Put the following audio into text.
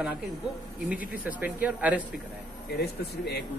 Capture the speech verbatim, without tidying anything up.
बना के इनको इमीडिएटली सस्पेंड किया और अरेस्ट भी कराया। अरेस्ट तो सिर्फ एक।